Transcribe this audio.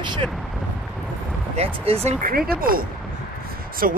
Ocean. That is incredible. So.